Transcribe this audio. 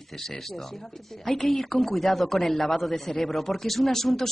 Dices esto? Hay que ir con cuidado con el lavado de cerebro porque es un asunto.